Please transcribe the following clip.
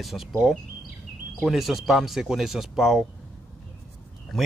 Konesans pa w. Konesans pa m se konesans pa w.